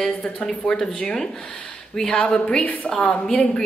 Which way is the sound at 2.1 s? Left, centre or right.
Centre.